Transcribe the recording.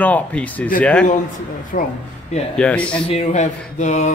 Art pieces, yeah? On throne. Yeah. Yes. And here you have the